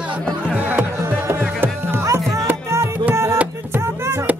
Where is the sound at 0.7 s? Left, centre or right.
Right.